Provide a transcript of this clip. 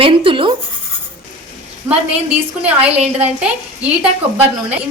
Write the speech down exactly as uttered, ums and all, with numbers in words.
మెంతులు. మరి నేను తీసుకునే ఆయిల్ ఏంటిదంటే ఈట కొబ్బరి నూనె.